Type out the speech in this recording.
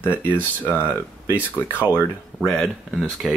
that is basically colored red in this case.